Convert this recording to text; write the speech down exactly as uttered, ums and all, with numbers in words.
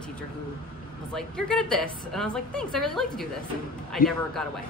Teacher who was like, "You're good at this." And I was like, "Thanks, I really like to do this." And I never got away.